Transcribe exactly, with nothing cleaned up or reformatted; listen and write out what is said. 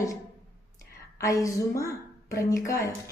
А из ума, проникая в